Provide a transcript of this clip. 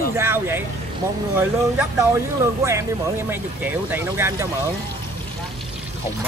Sao vậy? Một người lương gấp đôi với lương của em đi mượn em 20 triệu tiền đâu ra em cho mượn. Khùng.